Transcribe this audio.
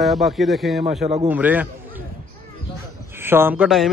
बाकी देखें माशाल्लाह घूम रहे हैं, शाम का टाइम।